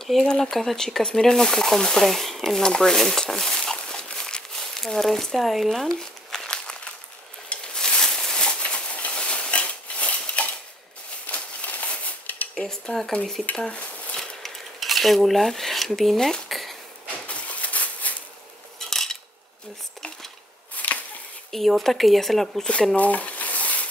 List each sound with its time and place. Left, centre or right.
0.0 s speech: centre
4.7 s speech: centre
5.9 s crumpling: centre
7.4 s a sound: centre
12.5 s speech: centre
13.5 s speech: left
14.1 s cutlery: centre
17.3 s a sound: left
18.9 s cutlery: centre
20.7 s chop: left
21.5 s speech: centre
22.9 s a sound: left